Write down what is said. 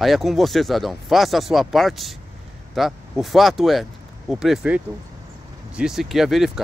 Aí é com você, cidadão. Faça a sua parte, tá? O fato é, o prefeito disse que ia verificar.